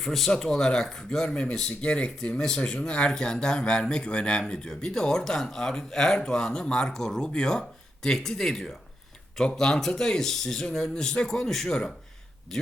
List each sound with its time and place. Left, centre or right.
0.0 s speech: centre